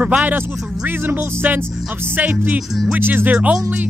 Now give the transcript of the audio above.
Provide us with a reasonable sense of safety, which is their only